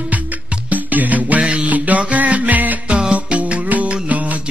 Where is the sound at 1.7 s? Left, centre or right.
Right.